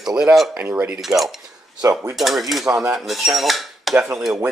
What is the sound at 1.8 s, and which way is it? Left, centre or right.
Speech, right.